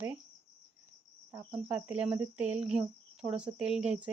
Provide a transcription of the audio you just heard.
तर आपण पातेल्यामध्ये तेल घेऊ, थोडंसं तेल घ्यायचं.